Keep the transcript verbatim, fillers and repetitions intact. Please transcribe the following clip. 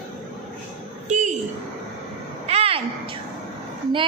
T. Ant.